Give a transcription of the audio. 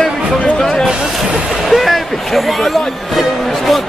Coming back. What I like the response.